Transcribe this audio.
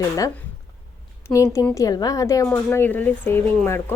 ನೀನು ತಿಂತೀಯಲ್ವ, ಅದೇ ಅಮೌಂಟ್ನ ಇದರಲ್ಲಿ ಸೇವಿಂಗ್ ಮಾಡ್ಕೊ.